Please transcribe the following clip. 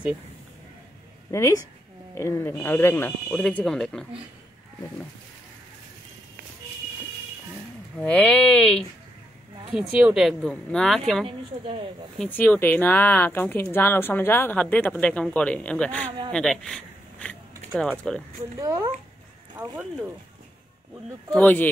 জানিস, এই দেখ না, ওটা দেখ না, ওটা দেখছি কেমন, দেখ না, দেখ না, এই খিঁচিয়ে ওঠে একদম। না কেমন খিঁচিয়ে ওঠে না, কেমন জানার সামনে যা, হাত দিয়ে তারপর দেখ কেমন করে, আওয়াজ করে। ওই যে।